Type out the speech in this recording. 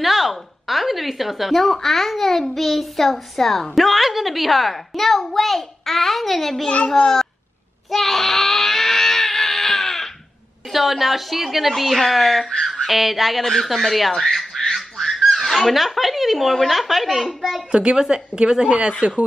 No, I'm going to be Soso. No, I'm going to be Soso. No, I'm going to be her. No, wait, I'm going to be her. So now she's going to be her, and I got to be somebody else. We're not fighting anymore. We're not fighting. So give us a hint as to who